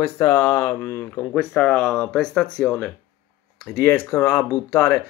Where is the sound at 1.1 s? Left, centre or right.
Centre.